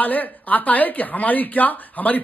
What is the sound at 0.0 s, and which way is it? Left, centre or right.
Speech, left.